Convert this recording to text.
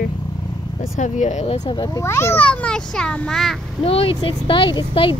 Let's have a picture. Why Mama? No, it's tied. It's tied.